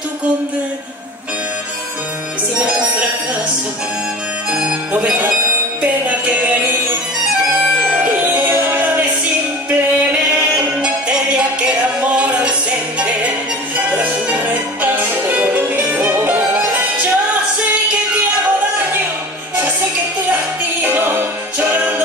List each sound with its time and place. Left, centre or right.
2.5 s music: centre
4.5 s harmonica: centre
5.8 s music: right
7.9 s music: right
10.5 s music: centre
13.9 s music: right
20.8 s music: right